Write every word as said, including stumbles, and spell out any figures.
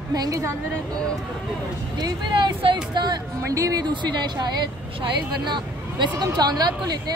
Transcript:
महंगे जानवर हैं, तो देखते रहे आहिस्ता आहिस्ता मंडी भी दूसरी जाए शायद शायद वरना वैसे तो हम चांद रात को लेते हैं।